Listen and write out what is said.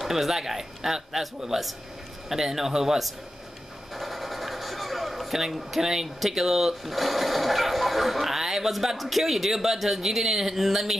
It was that guy. That's what it was. I didn't know who it was. Can I take a little... I was about to kill you, dude, but you didn't let me.